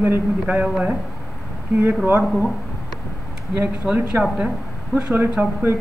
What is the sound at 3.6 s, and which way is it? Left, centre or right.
Speech, right.